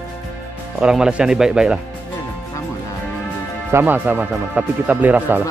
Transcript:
Orang Malaysia ni baik-baik lah. Sama lah. Sama. Tapi kita boleh rasa lah.